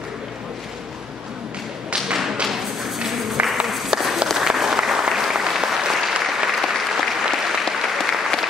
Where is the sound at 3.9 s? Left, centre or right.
Centre.